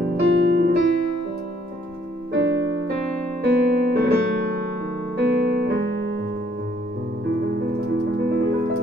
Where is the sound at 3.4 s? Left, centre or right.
Right.